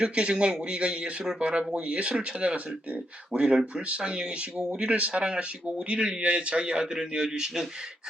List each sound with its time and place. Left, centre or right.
0.0 s speech: right
4.9 s speech: right; by 7.7 s centre